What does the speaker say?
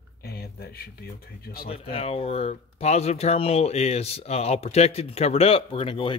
And that should be okay just like that. Our positive terminal is all protected and covered up. We're going to go ahead.